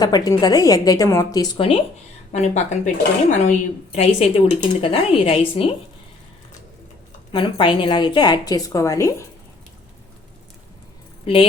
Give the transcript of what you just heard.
పట్టింది కదా, ఎగ్ అయితే మూత తీసుకొని మనం పక్కన పెట్టుకొని మనం ఈ రైస్ అయితే ఉడికింది కదా, ఈ రైస్ని మనం పైన ఇలాగైతే యాడ్ చేసుకోవాలి.